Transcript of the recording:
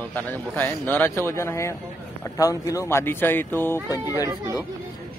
कानाचा मोठा आहे. नराचं वजन आहे 58 किलो, मादीचा येतो 45 किलो.